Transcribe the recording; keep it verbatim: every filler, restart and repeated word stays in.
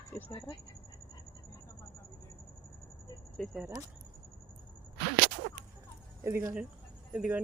చూసారా? చూసారా? ఇదిగోండి, ఇదిగోండి.